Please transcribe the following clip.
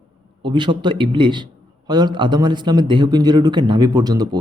অভিশপ্ত ইবলিশ হযরত আদম আলাইহিস সালামের দেহপিঞ্জরে ঢুকে নাভি পর্যন্ত।